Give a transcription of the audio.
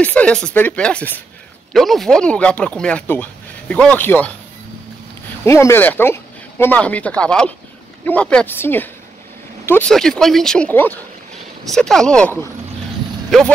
Isso aí, essas peripécias. Eu não vou num lugar pra comer à toa. Igual aqui, ó. Um omeletão, uma marmita cavalo e uma pepsinha. Tudo isso aqui ficou em 21 conto. Você tá louco? Eu vou.